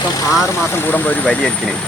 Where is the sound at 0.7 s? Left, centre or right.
Left; by 1.8 s centre.